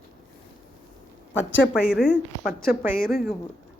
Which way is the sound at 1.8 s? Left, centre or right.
Centre.